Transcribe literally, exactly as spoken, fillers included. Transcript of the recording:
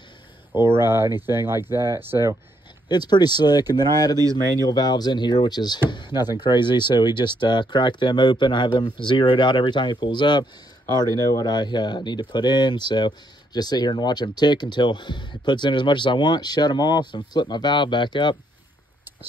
or uh, anything like that. So it's pretty slick. And then I added these manual valves in here, which is nothing crazy. So we just uh, crack them open. I have them zeroed out every time he pulls up. I already know what I uh, need to put in. So just sit here and watch them tick until it puts in as much as I want, shut them off, and flip my valve back up.